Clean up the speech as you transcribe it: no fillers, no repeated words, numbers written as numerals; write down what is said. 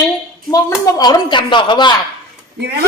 มันบ่ออกนำกันดอก เขาว่า นี่แม่